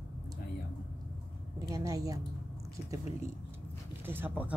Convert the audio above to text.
Ayam. Dengan ayam kita beli. Kita support.